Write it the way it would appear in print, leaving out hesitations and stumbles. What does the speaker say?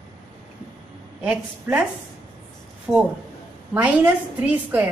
X plus 4 minus 3 square.